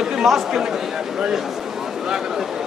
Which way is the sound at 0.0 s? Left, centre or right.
Centre.